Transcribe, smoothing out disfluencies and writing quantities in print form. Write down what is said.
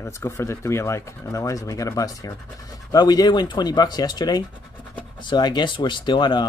Let's go for the 3 alike. Otherwise, we got a bust here. But we did win 20 bucks yesterday. So I guess we're still at a